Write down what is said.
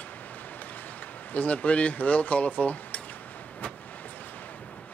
Isn't it pretty? Real colorful.